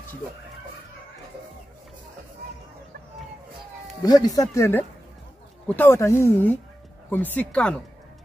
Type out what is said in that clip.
Ɗo. Ɗo heɓi sattende ko tawata hii ko mi sikkaano.